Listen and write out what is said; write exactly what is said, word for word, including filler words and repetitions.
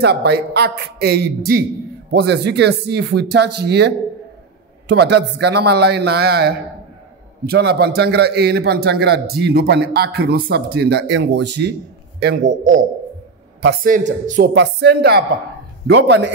By arc A D, because as you can see, if we touch here, tobva tadzika namalaini ayaya, muchaona panotangira A nepanotangira D ndo pane arc rinosubtenda angle chi angle O pacenter. So pacenter apa ndo pane.